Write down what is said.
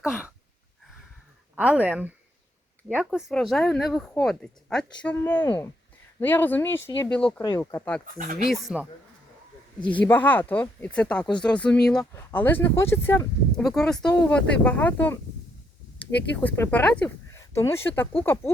Але якось врожаю не виходить. А чому? Ну, я розумію, що є білокрилка, так, це звісно. Її багато, і це також зрозуміло. Але ж не хочеться використовувати багато якихось препаратів, тому що таку капусту.